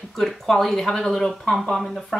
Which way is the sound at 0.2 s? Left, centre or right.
Centre.